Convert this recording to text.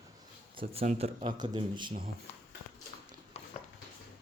Це центр академічного.